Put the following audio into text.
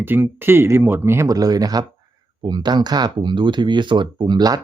จริงๆที่รีโมทมีให้หมดเลยนะครับ ปุ่มตั้งค่าปุ่มดูทีวีสด ปุ่มลัด